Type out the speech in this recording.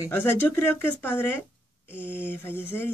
O sea, yo creo que es padre fallecer.